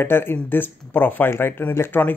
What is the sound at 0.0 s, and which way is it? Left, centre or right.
Speech, left.